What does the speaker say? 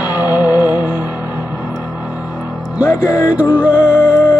Make it rain.